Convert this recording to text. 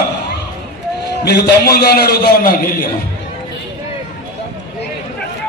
మీకు దమ్ముందా అని అడుగుతా ఉన్నా. నీళ్ళేమా?